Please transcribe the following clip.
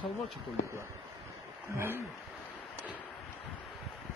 Salvò ci toglie qua.